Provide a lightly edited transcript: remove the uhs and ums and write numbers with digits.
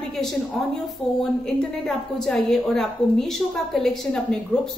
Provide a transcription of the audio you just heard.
Application on your phone, internet आपको चाहिए और आपको मीशो का कलेक्शन अपने ग्रुप्स।